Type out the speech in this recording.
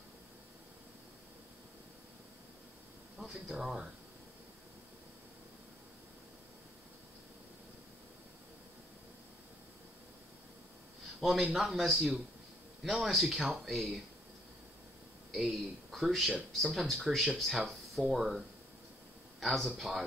I don't think there are. Well, I mean, not unless you count a cruise ship. Sometimes cruise ships have 4 azipods.